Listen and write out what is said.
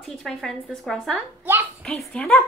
Teach my friends the squirrel song? Yes. Okay, stand up.